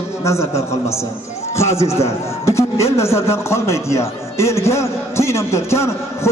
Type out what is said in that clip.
Nazardan qolmasin. Ha azizlar, bugun el nazardan qolmaydi ya. Elga to'y nomtatgan.